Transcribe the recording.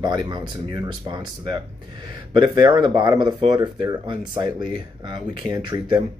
Body mounts an immune response to that. But if they are on the bottom of the foot, if they're unsightly, we can treat them.